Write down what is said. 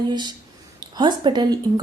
Ayush hospital.